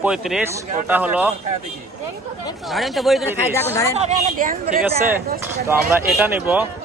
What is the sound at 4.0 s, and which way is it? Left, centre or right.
Speech, centre.